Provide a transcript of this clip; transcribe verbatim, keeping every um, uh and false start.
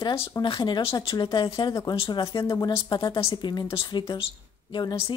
Tras una generosa chuleta de cerdo con su ración de buenas patatas y pimientos fritos. Y aun así.